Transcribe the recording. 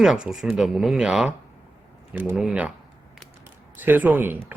무농약 좋습니다. 무농약. 이 무농약. 새송이.